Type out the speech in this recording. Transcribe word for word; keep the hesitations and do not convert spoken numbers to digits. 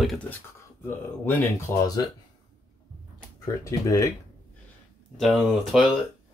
Look at this uh, linen closet. Pretty big. Down in the toilet.